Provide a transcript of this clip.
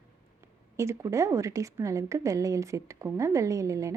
இது கூட 1 டீஸ்பூன் அளவுக்கு வெள்ளை எள் சேர்த்துக்கோங்க. வெள்ளை எள் இல்லைன்னா